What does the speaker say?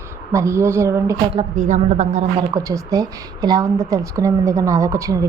మరి ఈరోజు 22 క్యారెట్ల 10 గ్రాముల బంగారం ధరకు వచ్చేస్తే ఎలా ఉందో తెలుసుకునే ముందుగా నాదొక చిన్న.